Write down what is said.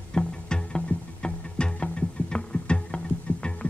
(no speech)